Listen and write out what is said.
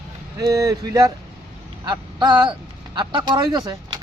এই ফিলার আটটা করা হয়ে গেছে।